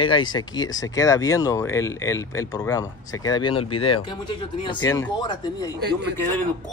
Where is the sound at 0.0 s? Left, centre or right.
Centre.